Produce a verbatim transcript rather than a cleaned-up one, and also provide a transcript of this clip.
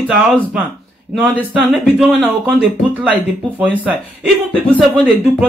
With her husband. You no understand? Maybe the one I go come dey put light dey put for inside. Even people sef when they do.